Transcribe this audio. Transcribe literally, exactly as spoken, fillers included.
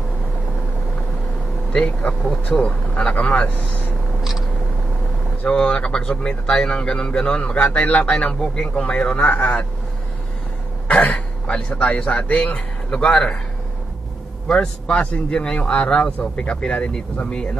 Take a photo, anak amas. So nakapag-submit na tayo ng ganun-ganon. Mag-aantay lang tayo ng booking kung mayroon na at paalis na tayo sa ating lugar. First passenger ngayong araw. So pick upin natin dito sa may ano.